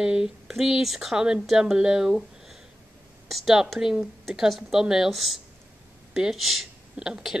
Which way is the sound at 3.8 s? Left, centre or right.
Centre.